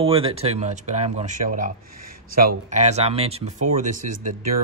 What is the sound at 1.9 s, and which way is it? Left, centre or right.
Speech, right.